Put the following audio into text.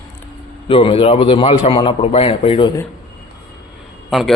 જો મિત્રો, આ બધો માલ સામાન આપણો બાયણે પડ્યો છે, કારણ કે.